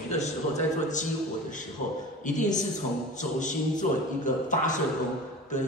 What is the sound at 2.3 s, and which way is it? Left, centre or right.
A man's voice, left.